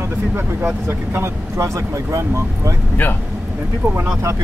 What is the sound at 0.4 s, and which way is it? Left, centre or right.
Speech, right.